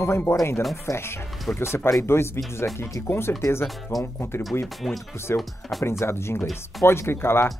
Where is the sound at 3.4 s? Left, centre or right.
Left.